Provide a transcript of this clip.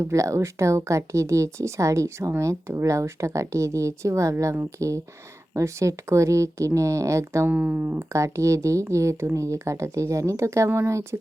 ব্লাউজটাও কাটিয়ে দিয়েছি, শাড়ি সমেত ব্লাউজটা কাটিয়ে দিয়েছি। ভাবলাম কি সেট করে কিনে একদম কাটিয়ে দিই, যেহেতু নিজে কাটাতে জানি। তো কেমন হয়েছে?